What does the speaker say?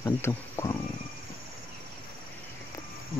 Vẫn tầm khoảng.